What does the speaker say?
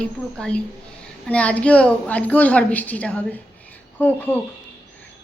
পুরো কালি। মানে আজকেও ঝড় বৃষ্টিটা হবে, হোক হোক।